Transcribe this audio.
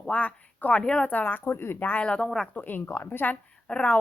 ว่าก่อนที่เราจะรักคนอื่นได้เราต้องรักตัวเองก่อน เพราะฉะนั้นเรา